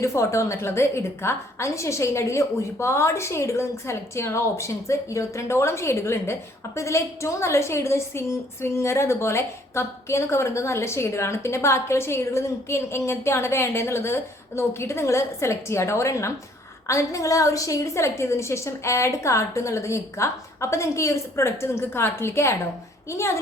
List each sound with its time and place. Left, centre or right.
0.0 s a woman's voice: left